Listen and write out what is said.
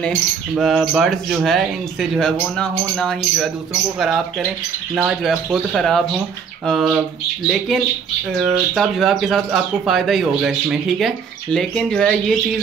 Birds जो है इनसे जो है वो ना हो, ना ही जो है दूसरों को ख़राब करें, ना जो है ख़ुद ख़राब हों, लेकिन तब जो है आपके साथ आपको फ़ायदा ही होगा इसमें, ठीक है। लेकिन जो है ये चीज़।